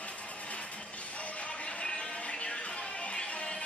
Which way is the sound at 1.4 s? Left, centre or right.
Left.